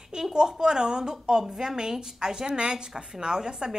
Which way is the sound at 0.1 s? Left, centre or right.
Right.